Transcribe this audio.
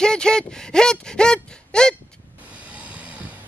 Hit, hit, hit, hit, hit.